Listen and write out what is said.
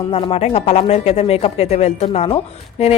ఉందన్నమాట. ఇంకా పలమనేరుకి అయితే మేకప్కి అయితే వెళ్తున్నాను నేను.